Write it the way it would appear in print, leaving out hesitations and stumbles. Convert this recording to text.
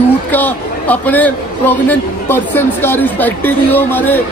Youth का, अपने prominent persons का, रिस्पेक्टिव ही हो हमारे।